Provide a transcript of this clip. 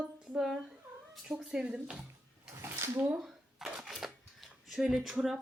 Tatlı. Çok sevdim. Bu şöyle çorap.